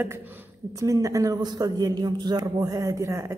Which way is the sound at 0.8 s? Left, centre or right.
Right.